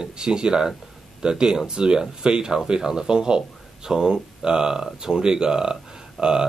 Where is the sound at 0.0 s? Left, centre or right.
Centre.